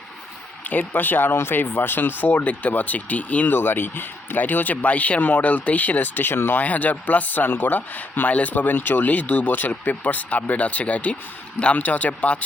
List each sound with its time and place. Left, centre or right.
0.6 s speech: left
6.6 s speech: left